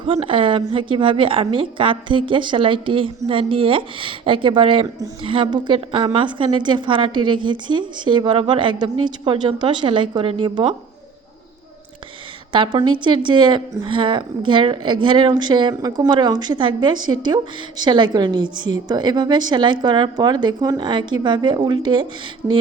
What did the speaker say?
এখন কিভাবে আমি কাঁধ থেকে সেলাইটি নিয়ে একেবারে বুকের মাঝখানে যে ফাড়াটি রেখেছি সেই বরাবর একদম নিচ পর্যন্ত সেলাই করে নিব। তারপর নিচের যে ঘেরের অংশে কোমরের অংশে থাকবে সেটিও সেলাই করে নিয়েছি। তো এভাবে সেলাই করার পর দেখুন কিভাবে উল্টে নিয়ে।